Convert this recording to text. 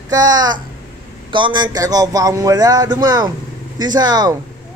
Con ăn kẹo cầu vồng rồi đó đúng không? Chứ sao?